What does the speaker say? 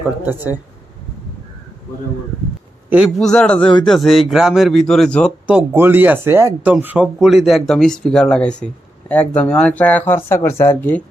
করতেছে। এই পূজাটা যে হইতেছে, এই গ্রামের ভিতরে যত গলি আছে একদম সব গলিতে একদম স্পিকার লাগাইছে, একদম অনেক টাকা খরচা করছে আর কি।